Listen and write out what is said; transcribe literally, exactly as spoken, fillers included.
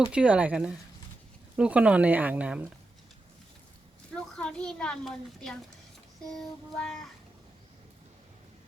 ลูกชื่ออะไรกันนะ ลูกเขานอนในอ่างน้ำนะ ลูกเขาที่นอนบนเตียงชื่อว่า